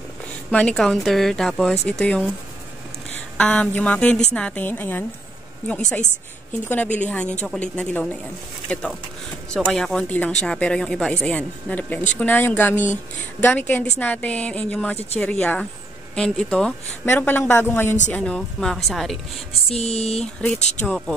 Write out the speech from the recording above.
Money counter. Tapos, ito yung mga candies natin. Ayan. Yung isa is, hindi ko nabilihan yung chocolate na dilaw na yan. Ito. So, kaya konti lang siya. Pero yung iba is, ayan, na-replenish ko na yung gummy candies natin and yung mga chichirya. And ito, meron palang bago ngayon si ano, mga kasari, si Rich Choco.